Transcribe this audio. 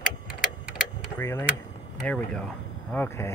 Really? There we go. Okay.